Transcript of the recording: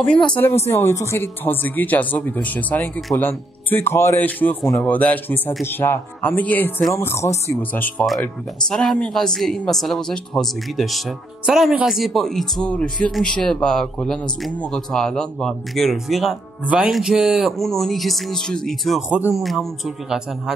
خب این مسئله واسه آیاتو خیلی تازگی جذابی داشته، سر اینکه کلا توی کارش، توی خانواده‌اش، توی سطح شهر همه یه احترام خاصی واسش قائل بودن. سر همین قضیه این مسئله واسش تازگی داشته. سر همین قضیه با ایتو رفیق می‌شه و کلا از اون موقع تا الان با هم دیگه رفیقن و اینکه اون اونی کسی نیست جز ایتو خودمون، همونطور که قطعا.